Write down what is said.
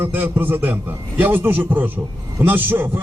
Президента. Я вас дуже прошу. У нас що,